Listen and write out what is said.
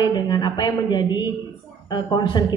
Dengan apa yang menjadi concern.